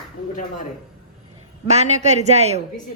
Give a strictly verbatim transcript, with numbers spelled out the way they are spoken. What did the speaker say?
અંગૂઠા મારે. બાને કર જાય એવું. પીસી.